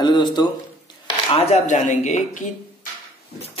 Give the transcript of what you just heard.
Hello दोस्तों, आज आप जानेंगे कि।